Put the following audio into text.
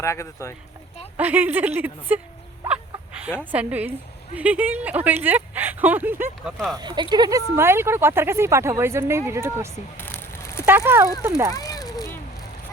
আগে দিতে হয়। ওই যে দিচ্ছে স্যান্ডউইচ, ওই যে কথা। একটুখানি স্মাইল করে কথার কাছেই পাঠাবো, এই জন্যই ভিডিওটা করছি। টাকা উত্তম দা।